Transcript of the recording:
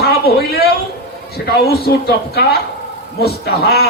হইলেও সেটা উঁচু টপকা মুস্তাহাব।